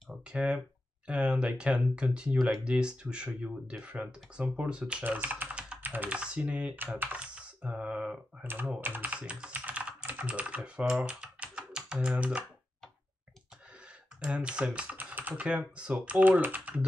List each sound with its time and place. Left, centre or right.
0.1 s clicking: centre
1.0 s speech: centre
5.0 s typing: right
5.8 s speech: right
8.5 s speech: right
14.2 s speech: centre